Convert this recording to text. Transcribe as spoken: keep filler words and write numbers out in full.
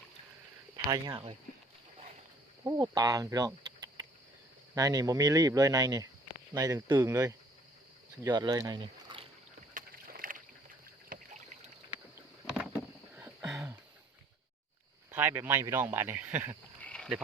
พายยากเลย โอ้ตามันพี่น้อง ในนี่บ่มีรีบเลยในนี่ ในตึงๆเลย สุดยอดเลยในนี่ พายแบบไม่พี่น้องบาดนี่ เดี๋ยว